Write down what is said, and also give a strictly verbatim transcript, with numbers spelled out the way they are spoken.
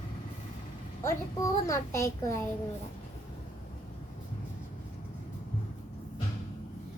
ഒരു പൂവ് നട്ടേക്കുമായിരുന്നു ഇവിടെ.